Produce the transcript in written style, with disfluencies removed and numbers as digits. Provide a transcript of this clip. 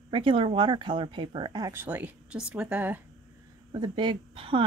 Regular watercolor paper, actually, just with a big punch.